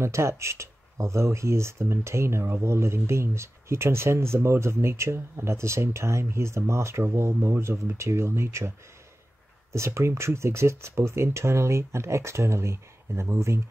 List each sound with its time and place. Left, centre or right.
0.0 s speech: right